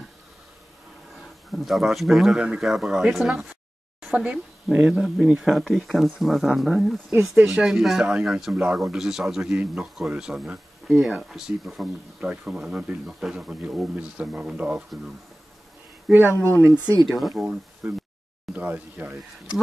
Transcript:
Da war später dann eine Gerberei. Willst du noch von dem? Nee, da bin ich fertig. Kannst du was anderes? Ist das Und hier ist der Eingang zum Lager und das ist also hier hinten noch größer. Ne? Ja. Das sieht man gleich vom anderen Bild noch besser. Von hier oben ist es dann mal runter aufgenommen. Wie lange wohnen Sie dort? Ich wohne 35 Jahre jetzt.